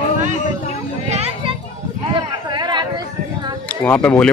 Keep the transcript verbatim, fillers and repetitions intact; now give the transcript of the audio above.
वहाँ पे भोले।